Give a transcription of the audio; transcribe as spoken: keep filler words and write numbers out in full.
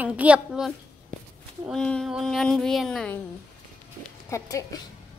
Nghiệp luôn. Con, con nhân viên này thật đấy.